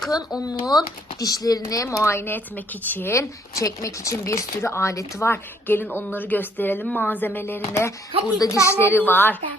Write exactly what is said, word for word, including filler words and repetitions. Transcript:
Bakın onun dişlerini muayene etmek için, çekmek için bir sürü aleti var. Gelin onları gösterelim malzemelerini. Burada dişleri var.